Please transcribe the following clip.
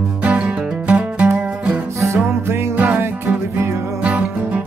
Something like Olivia.